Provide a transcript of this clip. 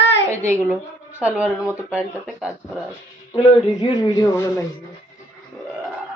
এই যে এগুলো সালোয়ারের মতো প্যান্টটাতে কাজ করা আছে। এগুলো রিভিউর ভিডিও মনে লাগছে।